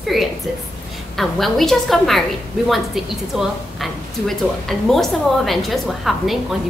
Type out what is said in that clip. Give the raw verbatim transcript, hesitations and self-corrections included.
Experiences. And when we just got married, we wanted to eat it all and do it all. And most of our adventures were happening on the